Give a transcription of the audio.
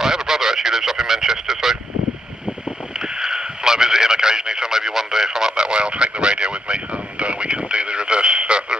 I have a brother actually who lives up in Manchester, so I visit him occasionally, so maybe one day if I'm up that way I'll take the radio with me and we can do the reverse.